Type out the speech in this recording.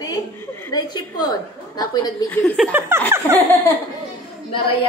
Naichipod. Napoy nag-video isa. Naraya.